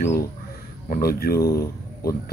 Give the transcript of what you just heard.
Menuju untuk.